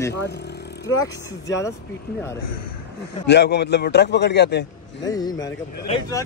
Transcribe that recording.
आज ट्रक्स ज्यादा स्पीड में आ रहे हैं। ये आपको मतलब ट्रक पकड़ के आते हैं? नहीं, मैंने कहा।